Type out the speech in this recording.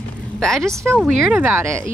But I just feel weird about it.